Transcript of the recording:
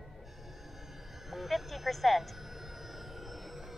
50%.